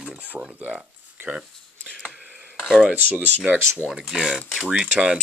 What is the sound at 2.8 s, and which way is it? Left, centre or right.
Speech, right.